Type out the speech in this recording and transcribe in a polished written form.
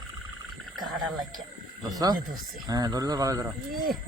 কাটা লাগিয়া। ধরছো? ধরছে। হ্যাঁ, ধরে ধরো, ভালো ধরো।